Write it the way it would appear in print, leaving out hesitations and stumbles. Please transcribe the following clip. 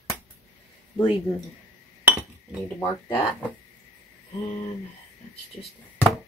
Bleeding. I need to mark that. And that's just.